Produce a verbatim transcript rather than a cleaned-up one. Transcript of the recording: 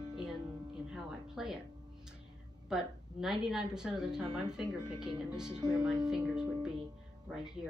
in, in how I play it. But ninety-nine percent of the time I'm finger picking, and this is where my fingers would be right here.